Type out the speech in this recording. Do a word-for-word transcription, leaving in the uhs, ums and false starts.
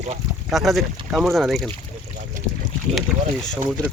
কাঁকড়া যে কামড় জানা দেখেন, এই সমুদ্রের।